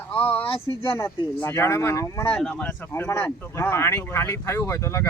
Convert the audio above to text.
આ સીઝન હતી. શિયાળામાં ને? હમણાં જ, હમણાં જ. હા. પાણી ખાલી થયું હોય તો લગાવ.